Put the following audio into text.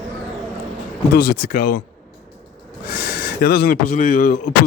Дуже цікаво. Я навіть не пожалію.